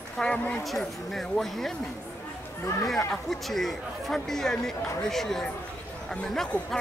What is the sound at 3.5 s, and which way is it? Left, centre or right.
Speech, centre.